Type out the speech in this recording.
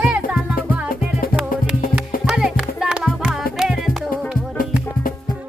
চালাও ভাবের তরি, আরে চালাও ভাবের তরি।